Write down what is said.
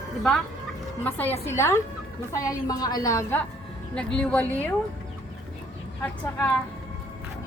Diba? Masaya sila. Masaya yung mga alaga. Nagliwaliw. At saka,